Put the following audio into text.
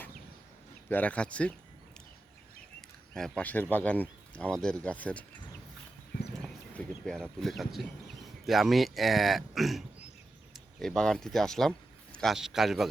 পেয়ারা খাচ্ছি। হ্যাঁ, পাশের বাগান আমাদের গাছের থেকে পেয়ারা তুলে খাচ্ছি। তো আমি এই বাগানটিতে আসলাম, কাশ বাগান।